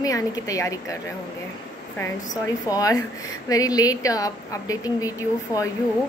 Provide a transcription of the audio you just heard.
में आने की तैयारी कर रहे होंगे। Friends, sorry for very late updating video for you.